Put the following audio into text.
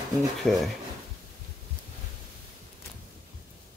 Okay.